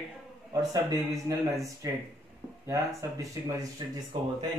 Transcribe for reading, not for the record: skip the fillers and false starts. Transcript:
और sub divisional magistrate या सब डिस्ट्रिक्ट मजिस्ट्रेट जिसको बोलते हैं।